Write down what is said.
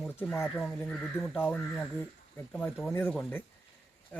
മുറിച്ച് മാറ്റണം, അല്ലെങ്കിൽ ബുദ്ധിമുട്ടാവും എന്ന് ഞങ്ങൾക്ക് വ്യക്തമായി തോന്നിയത് കൊണ്ട്.